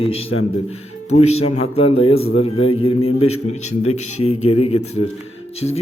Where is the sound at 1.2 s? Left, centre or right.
Left.